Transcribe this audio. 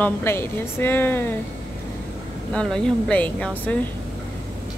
Lom lệ thế xưa nó là nhom lệ ngào xưa.